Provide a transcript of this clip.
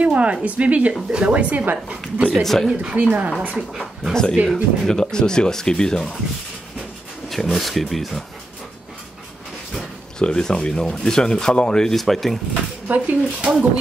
What? It's maybe like what I say, but this one I need to clean last week. Inside, yeah. So still got scabies. Check no scabies. So at least now we know. This one, how long already this biting? Biting ongoing.